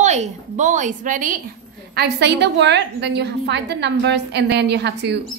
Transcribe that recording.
Boys, ready? I say the word, then you have find the numbers, and then you have to.